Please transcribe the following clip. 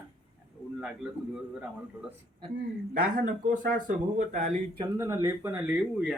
ऊन लागलं तर दिवसभर आम्हाला थोडंसं. दाह नकोसा सभोवताली, चंदन लेपन लेऊया.